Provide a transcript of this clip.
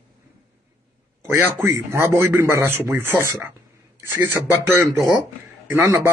Ko ya kui mo abo ibrin baraso mo force ra. Sige sa bataillon dogo ina na.